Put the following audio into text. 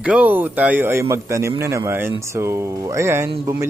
Go! Tayo ay magtanim na naman. So, ayan, bumili